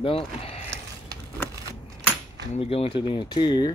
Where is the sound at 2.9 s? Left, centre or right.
Left.